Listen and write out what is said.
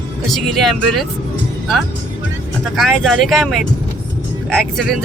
कशी गेली ॲम्ब्युलन्स. हा, आता काय झाले काय माहीत, ॲक्सिडेंट.